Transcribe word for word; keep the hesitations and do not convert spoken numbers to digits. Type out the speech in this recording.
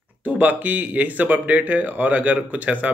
तो बाकी यही सब अपडेट है, और अगर कुछ ऐसा।